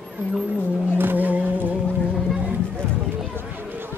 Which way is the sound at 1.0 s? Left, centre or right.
Right.